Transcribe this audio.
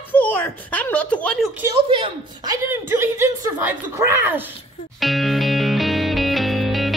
For? I'm not the one who killed him. I didn't do it. He didn't survive the crash.